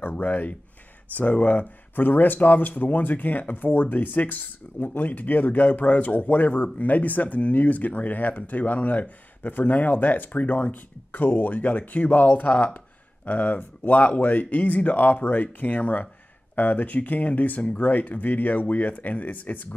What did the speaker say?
array. So for the rest of us, for the ones who can't afford the 6 linked together GoPros or whatever, maybe something new is getting ready to happen too. I don't know. But for now, that's pretty darn cool. You got a Cueball type, lightweight, easy to operate camera that you can do some great video with, and it's